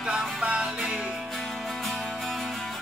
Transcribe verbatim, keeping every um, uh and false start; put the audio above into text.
Kembali.